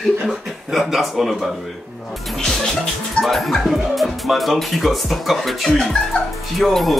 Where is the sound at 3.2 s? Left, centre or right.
Centre.